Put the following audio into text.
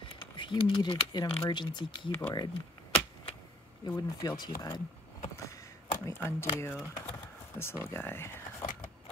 If you needed an emergency keyboard, it wouldn't feel too bad. Let me undo this little guy.